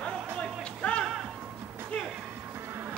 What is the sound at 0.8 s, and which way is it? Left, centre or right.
Music, centre.